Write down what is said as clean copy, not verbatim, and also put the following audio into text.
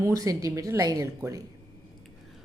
3 centimetre line ಎಳ್ಕೊಳ್ಳಿ.